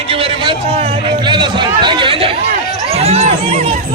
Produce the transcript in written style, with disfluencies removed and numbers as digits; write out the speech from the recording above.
Thank you very much. Play the song. Thank you. Enjoy.